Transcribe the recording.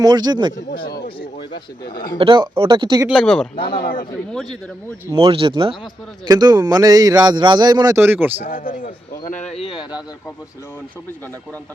মসজিদ নাকি এটা? ওটা কি টিকিট লাগবে আবার? মসজিদ না, কিন্তু মানে এই রাজাই মনে হয় তৈরি করছে। ওখানে ইয়ে রাজার কবর ছিল, 24 ঘন্টা কোরআন।